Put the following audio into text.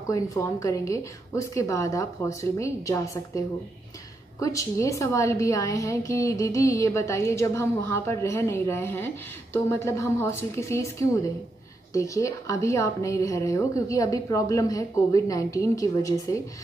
आपको इन्फॉर्म करेंगे, उसके बाद आप हॉस्टल में जा सकते हो। कुछ ये सवाल भी आए हैं कि दीदी ये बताइए, जब हम वहाँ पर रह नहीं रहे हैं तो मतलब हम हॉस्टल की फ़ीस क्यों दें? देखिए, अभी आप नहीं रह रहे हो क्योंकि अभी प्रॉब्लम है कोविड-19 की वजह से।